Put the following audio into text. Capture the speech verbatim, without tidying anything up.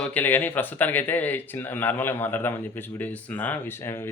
ఓకేలే కానీ ప్రస్తుతానికైతే చిన్న నార్మల్గా మాట్లాడదామని చెప్పేసి వీడియో చేస్తున్నా. విషయం.